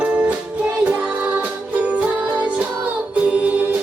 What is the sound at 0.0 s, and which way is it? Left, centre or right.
Music, centre.